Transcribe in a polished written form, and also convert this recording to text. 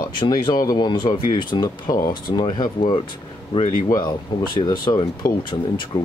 And these are the ones I've used in the past, and they have worked really well. Obviously they're so important, integral